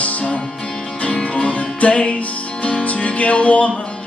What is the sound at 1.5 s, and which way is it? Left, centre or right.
Music, left.